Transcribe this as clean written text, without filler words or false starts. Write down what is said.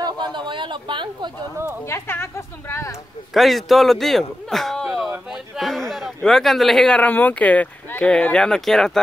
Cuando voy a los bancos, yo no. Ya están acostumbradas. Casi todos los días. No, pero es raro, pero... Igual cuando le dije a Ramón que ya no quiero estar.